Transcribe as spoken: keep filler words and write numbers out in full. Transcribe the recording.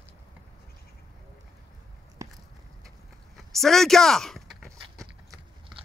C'est Ricard.